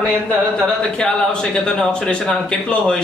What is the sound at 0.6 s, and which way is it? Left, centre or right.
Speech, centre.